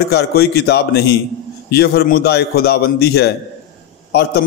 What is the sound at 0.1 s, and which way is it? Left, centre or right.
A man's voice, left.